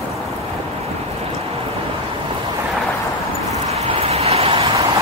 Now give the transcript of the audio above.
(no speech)